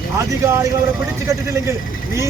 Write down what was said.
അധികാരികൾ അവരെ പിടിച്ചു കെട്ടിട്ടില്ലെങ്കിൽ നീ.